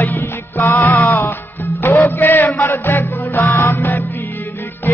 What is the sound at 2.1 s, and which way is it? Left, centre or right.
Music, left.